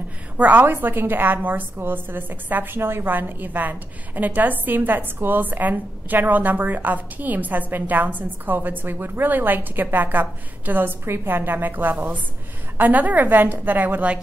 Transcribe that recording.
We're always looking to add more schools to this exceptionally run event, and it does seem that schools and general number of teams has been down since COVID, so we would really like to get back up to those pre-pandemic levels. Another event that I would like